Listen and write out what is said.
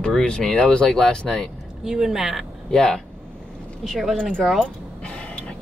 Bruised me. That was like last night. You and Matt. Yeah. You sure it wasn't a girl?